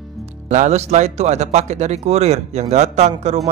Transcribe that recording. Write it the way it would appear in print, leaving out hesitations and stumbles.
Lalu setelah itu ada paket dari kurir yang datang ke rumah.